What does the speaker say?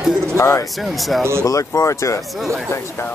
All right. Soon. So we'll look forward to it. Absolutely. Thanks, Kyle.